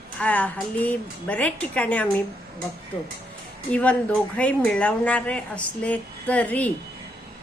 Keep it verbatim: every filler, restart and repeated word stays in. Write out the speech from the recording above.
हल्ली बऱ्याच ठिकाणी आम्ही बघतो, इवन दोघंही मिळवणारे असले तरी.